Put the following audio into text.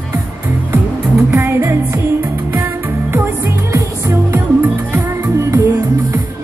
离不开的情人，我心里汹涌在变。